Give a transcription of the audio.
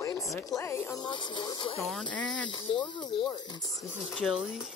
Right. Play unlocks more play. Darn ads. More rewards. This is Jelly.